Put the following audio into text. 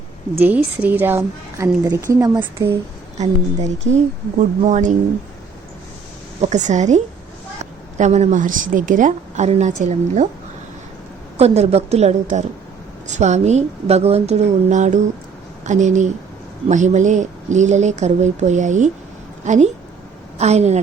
జై శ్రీరామ్. అందరికీ నమస్తే, అందరికీ గుడ్ మార్నింగ్. ఒకసారి రమణ మహర్షి దగ్గర అరుణాచలంలో కొందరు భక్తులు అడుగుతారు, స్వామి భగవంతుడు ఉన్నాడు అని మహిమలే లీలలే కరువైపోయాయి అని ఆయన.